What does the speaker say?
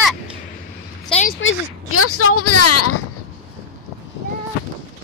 Sainsbury's is just over there. Yeah.